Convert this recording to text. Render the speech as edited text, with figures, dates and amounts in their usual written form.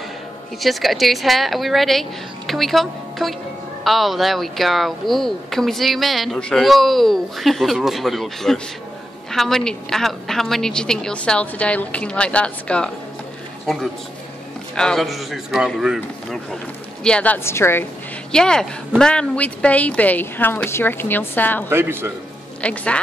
He's just got to do his hair. Are we ready? Can we come? Can we? Oh, there we go. Ooh, can we zoom in? No shade. Whoa. Go for the rough and ready look today. How many do you think you'll sell today looking like that, Scott? Hundreds. Oh. Alexandra just needs to go out of the room. No problem. Yeah, that's true. Yeah, man with baby. How much do you reckon you'll sell? Babysitting. Exactly.